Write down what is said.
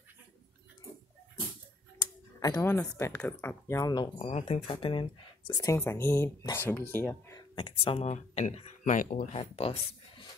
I don't want to spend because y'all know a lot of things happening. There's things I need that should be here, like it's summer and my old hat bus.